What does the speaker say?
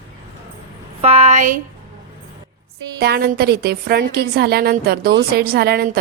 5. त्यानंतर इथे front kick झाल्यानंतर, दोन सेट झाल्यानंतर.